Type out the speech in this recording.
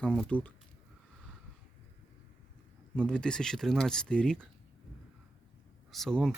Само тут. На 2013 рік. Салон.